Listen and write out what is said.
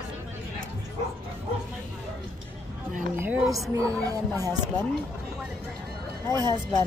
And here's me and my husband. Hi, husband.